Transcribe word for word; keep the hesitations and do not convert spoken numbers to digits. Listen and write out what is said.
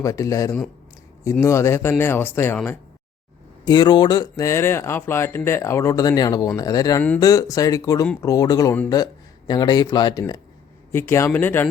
പറ്റില്ലായിരുന്നു. ഇന്നും അതേ തന്നെ അവസ്ഥയാണ്. ഈ റോഡ് നേരെ ആ ഫ്ലാറ്റിന്റെ അവിടോട്ട് തന്നെയാണ് പോകുന്നത്. അതായത് രണ്ട് സൈഡിൽ കൂടും റോഡുകളുണ്ട് ഞങ്ങളുടെ ഈ ഫ്ലാറ്റിന്, ഈ ക്യാമ്പിന് രണ്ട്.